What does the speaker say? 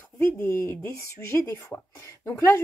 Trouver des sujets des fois. Donc là, je